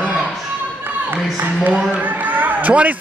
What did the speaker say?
Mason Moore. 20.